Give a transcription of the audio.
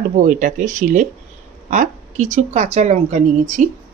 এটাকে শিলে। আর কিছু কাঁচা লঙ্কা নিয়েছি।